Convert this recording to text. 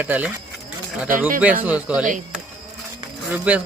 పెట్టాలి. అట్లా రుబ్బేసి పోసుకోవాలి. రుబ్బేసి.